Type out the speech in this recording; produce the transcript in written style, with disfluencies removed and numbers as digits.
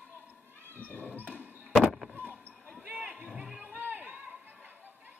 I did! You hit it away!